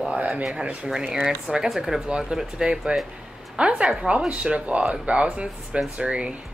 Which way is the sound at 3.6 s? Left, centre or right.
Right.